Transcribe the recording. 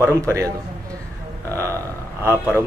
ಪರಂಪರೆ ಅದು. ಆ.